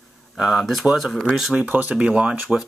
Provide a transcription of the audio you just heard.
This was originally supposed to be launched with